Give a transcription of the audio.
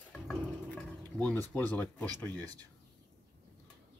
Будем использовать то, что есть.